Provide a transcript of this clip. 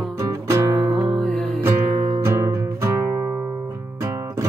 Oh, yeah.